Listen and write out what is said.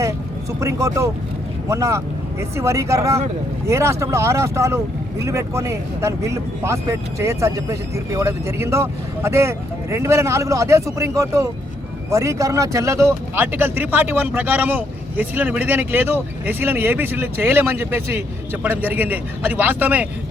Supreme court మొన్న SC వర్గీకరణ ఏ రాష్ట్రంలో ఆ రాష్ట్రాలు బిల్లు పెట్టుకొని దాని బిల్లు పాస్ చేయొచ్చు అని చెప్పేసి తీర్పు ఇవ్వడం జరిగిందో, అదే 2004లో అదే సుప్రీంకోర్టు వర్గీకరణ చెల్లదు, ఆర్టికల్ 341 ప్రకారము ఎస్సీలను విడదీయడానికి లేదు, ఎస్సీలను ఏబీసీలు చేయలేమని చెప్పేసి చెప్పడం జరిగింది. అది వాస్తవమే.